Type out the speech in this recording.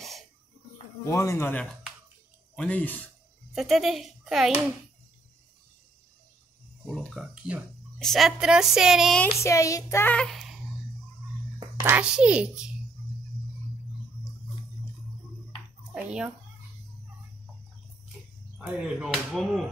Olhem, galera. Olha isso. Tá até caindo. Vou colocar aqui, ó. Essa transferência aí tá chique. Aí, ó. Aí, João, vamos.